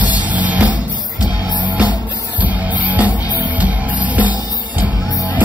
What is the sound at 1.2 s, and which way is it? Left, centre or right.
Music, left.